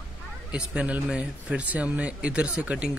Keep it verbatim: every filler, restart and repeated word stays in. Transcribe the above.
इस पैनल में फिर से हमने इधर से कटिंग।